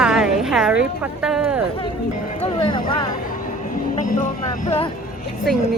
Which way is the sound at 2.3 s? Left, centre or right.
Centre.